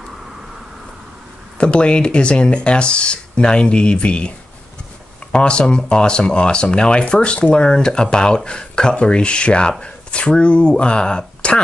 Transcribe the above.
The blade is in S90V. Awesome, awesome, awesome. Now, I first learned about Cutlery Shop through Tom.